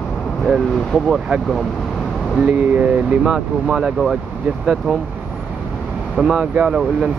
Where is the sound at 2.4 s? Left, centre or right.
Right.